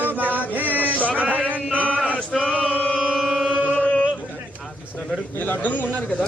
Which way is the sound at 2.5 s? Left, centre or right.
Right.